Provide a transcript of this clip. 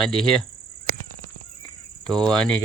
માદી છે. તો આની.